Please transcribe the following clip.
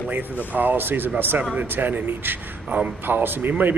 Length of the policies, about 7 to 10 in each policy, maybe.